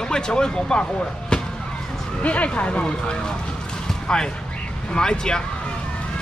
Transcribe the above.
买超过500块啦。你爱菜无？爱，嘛爱食。